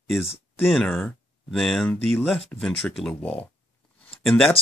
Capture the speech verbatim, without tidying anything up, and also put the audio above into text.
is thinner than the left ventricular wall. And that's